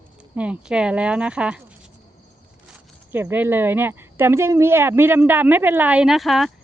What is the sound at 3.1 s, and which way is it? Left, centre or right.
Speech, centre.